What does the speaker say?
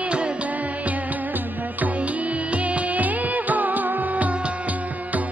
हृदय बसइए हो।